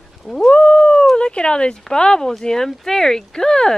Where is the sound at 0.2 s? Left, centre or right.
Centre.